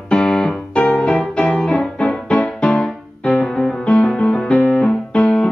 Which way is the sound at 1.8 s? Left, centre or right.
Centre.